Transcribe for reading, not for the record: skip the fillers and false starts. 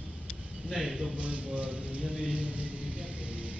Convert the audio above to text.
નહીં તો અહીંયા બેસીને ક્યાં કરવું?